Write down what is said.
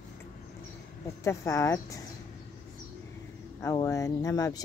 ارتفعت أو إنما.